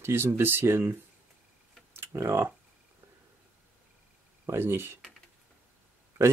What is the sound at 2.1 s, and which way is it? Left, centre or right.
Speech, right.